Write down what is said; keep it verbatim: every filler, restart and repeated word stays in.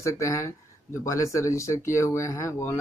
सकते हैं। जो पहले से रजिस्टर किए हुए हैं वो ऑनलाइन।